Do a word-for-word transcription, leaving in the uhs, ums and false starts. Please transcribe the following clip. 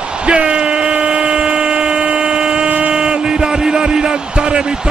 Gol! Irán, Irán, Irán, Taremi.